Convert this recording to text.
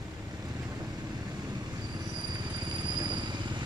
(no speech)